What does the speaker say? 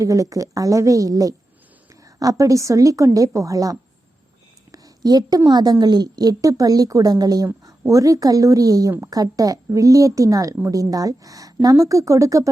அவர்களுக்கு அளவே இல்லை. அப்படி சொல்லிக்கொண்டே போகலாம். 8 மாதங்களில் 8 பள்ளிக்கூடங்களையும் ஒரு கல்லூரியையும் கட்ட வில்லியத்தினால் முடிந்தால் நமக்கு கொடுக்கப்பட்ட.